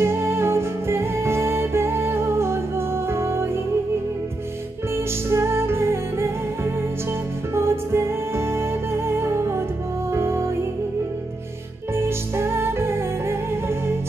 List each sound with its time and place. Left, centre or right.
0.0 s music: right
4.9 s music: right
11.9 s music: right